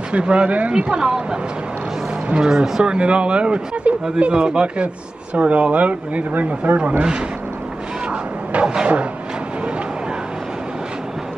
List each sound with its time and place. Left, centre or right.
0.1 s speech: right
2.4 s speech: centre
2.8 s speech: right
8.1 s a sound: centre